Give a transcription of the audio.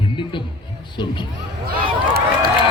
പെണ്ണിന്റെ മനസ്സുണ്ടല്ലോ.